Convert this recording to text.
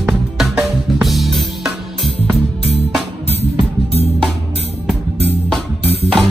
(no speech)